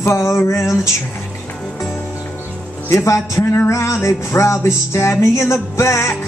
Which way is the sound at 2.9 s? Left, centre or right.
Left.